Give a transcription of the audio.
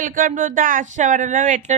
Welcome to the ఆశావరంలో. ఎట్లా.